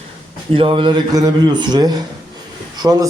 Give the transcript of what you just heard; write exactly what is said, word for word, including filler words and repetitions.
İlaveler eklenebiliyor süreye. Şu anda.